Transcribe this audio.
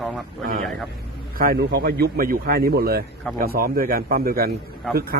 ซ้อมครับตัวใหญ่ๆครับ ค่ายนู้นเขาก็ยุบมาอยู่ค่ายนี้หมดเลย ครับผม ก็ซ้อมด้วยกันปั้มด้วยกัน ครับ คึกคัก